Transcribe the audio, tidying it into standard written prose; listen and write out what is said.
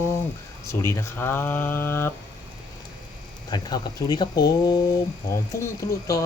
งสุรีนะครับ ทานข้าวกับสุรีครับผมหอมฟุ้งทะลุจอ